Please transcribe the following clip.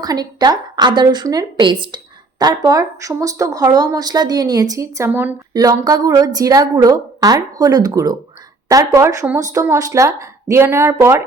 খানিকটা আদা রসুনের পেস্ট। তারপর সমস্ত ঘরোয়া মশলা দিয়ে নিয়েছি, যেমন লঙ্কা গুঁড়ো, জিরা গুঁড়ো আর হলুদ গুঁড়ো। তারপর সমস্ত মশলা দিয়ে নেওয়ার পর।